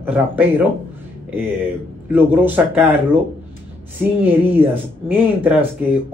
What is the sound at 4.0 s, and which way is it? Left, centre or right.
A man's voice, centre.